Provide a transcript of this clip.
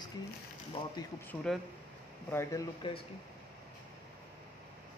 इसकी बहुत ही खूबसूरत ब्राइडल लुक है इसकी।